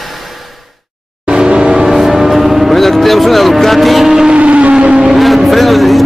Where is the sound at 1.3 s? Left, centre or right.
Right.